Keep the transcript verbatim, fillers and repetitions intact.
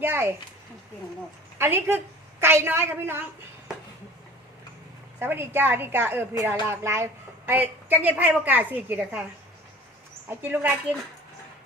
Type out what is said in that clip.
ยาย อันนี้คือไก่น้อยค่ะพี่น้อง สวัสดีจ้านี่กาเออพี่ลาหลากหลายไอ้จังยายไพ่ประกาศซื้อกินนะคะ ไอ้กินลูกหลานกิน